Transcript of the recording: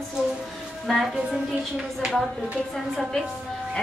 So my presentation is about prefix and suffix.